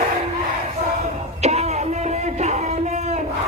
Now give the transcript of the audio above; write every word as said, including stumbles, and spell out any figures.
কালো রে কালো।